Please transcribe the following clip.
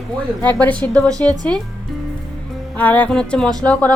একবারে সিদ্ধ বসিয়েছি। আর এখন হচ্ছে মশলাও করা।